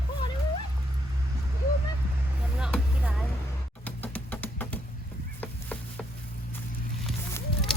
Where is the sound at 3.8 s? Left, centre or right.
Centre.